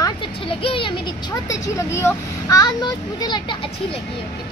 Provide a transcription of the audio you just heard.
अच्छे लगे हो या मेरी छत अच्छी लगी हो, ऑलमोस्ट मुझे लगता है अच्छी लगी होगी।